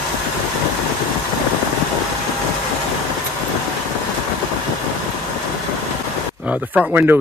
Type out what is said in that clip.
The front window